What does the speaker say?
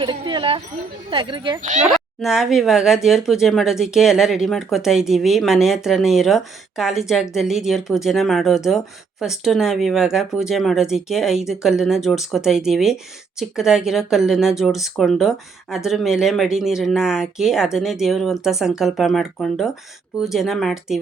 ನಾವಿವಾಗ ದೇವ್ರ ಪೂಜೆ ಮಾಡೋದಕ್ಕೆ ಎಲ್ಲ ರೆಡಿ ಮಾಡ್ಕೋತಾ ಇದ್ದೀವಿ. ಮನೆ ಹತ್ರನೇ ಇರೋ ಖಾಲಿ ಜಾಗದಲ್ಲಿ ದೇವ್ರ ಪೂಜೆನ ಮಾಡೋದು. ಫಸ್ಟು ನಾವಿವಾಗ ಪೂಜೆ ಮಾಡೋದಕ್ಕೆ 5 ಕಲ್ಲನ್ನು ಜೋಡಿಸ್ಕೊತಾ ಇದ್ದೀವಿ. ಚಿಕ್ಕದಾಗಿರೋ ಕಲ್ಲನ್ನು ಜೋಡಿಸ್ಕೊಂಡು ಅದ್ರ ಮೇಲೆ ಮಡಿ ನೀರನ್ನು ಹಾಕಿ ಅದನ್ನೇ ದೇವರು ಅಂತ ಸಂಕಲ್ಪ ಮಾಡಿಕೊಂಡು ಪೂಜೆನ ಮಾಡ್ತೀವಿ.